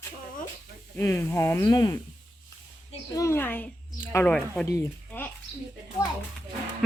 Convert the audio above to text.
หอมนุ่ม นุ่มไง อร่อยพอดี